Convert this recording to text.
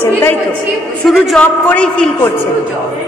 তাই তো? শুধু জপ করেই ফিল করছেন।